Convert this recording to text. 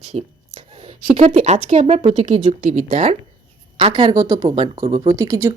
শিক্ষার্থী, আজকে আমরা প্রতীকী যুক্তিবিদ্যার আকারগত প্রমাণ করব। প্রতীকী।